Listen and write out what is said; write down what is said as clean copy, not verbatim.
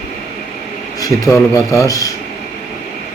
শীতল বাতাস।